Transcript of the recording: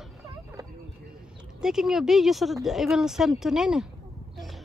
Taking your video so that I will send to Nena.